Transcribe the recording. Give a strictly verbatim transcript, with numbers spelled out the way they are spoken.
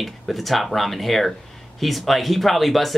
With the top ramen hair. He's like, he probably busted.